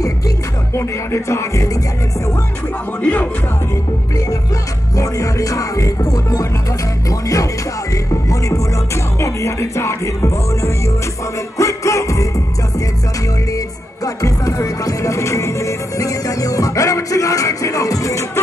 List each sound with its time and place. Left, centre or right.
0.7 s music: left
3.0 s speech: left
4.9 s music: left
14.0 s music: left